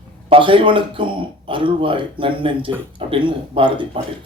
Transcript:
பகைவனுக்கும் அருள்வாய் நன்னெஞ்சே அப்படின்னு பாரதி பாடியிருக்கார்.